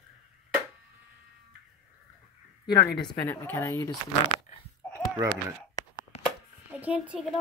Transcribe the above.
You don't need to spin it, McKenna. You just rub it. Rubbing it. I can't take it off.